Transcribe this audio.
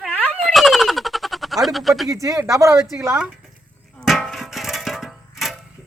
அடுப்பு பற்றிக்கிச்சு, டபரா வச்சுக்கலாம்.